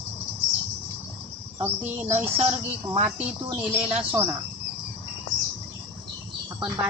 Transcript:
अगदी नैसर्गिक मातीतून इलेला सोना. आपण.